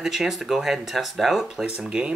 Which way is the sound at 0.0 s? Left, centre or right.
Centre.